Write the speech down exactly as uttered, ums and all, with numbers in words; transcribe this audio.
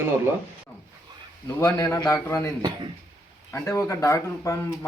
లో నువ్వా నేనా డాక్టర్ అనింది. అంటే ఒక డాక్టర్ పని.